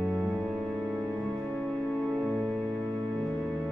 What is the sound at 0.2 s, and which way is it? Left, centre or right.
Music, right.